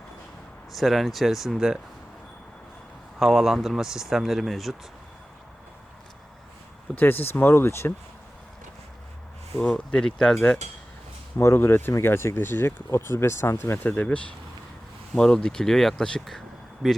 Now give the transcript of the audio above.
Seranın içerisinde havalandırma sistemleri mevcut. Bu tesis marul için. Bu deliklerde marul üretimi gerçekleşecek. 35 santimetrede bir marul dikiliyor. Yaklaşık 1